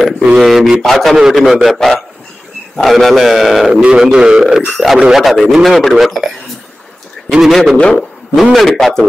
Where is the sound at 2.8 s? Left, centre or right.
Centre.